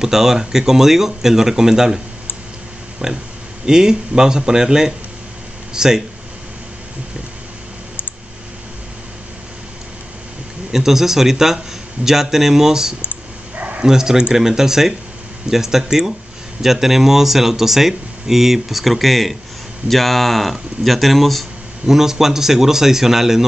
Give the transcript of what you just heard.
Computadora, que como digo es lo recomendable. Bueno, y vamos a ponerle save. Entonces ahorita ya tenemos nuestro incremental save, ya está activo, ya tenemos el autosave y pues creo que ya tenemos unos cuantos seguros adicionales, ¿no?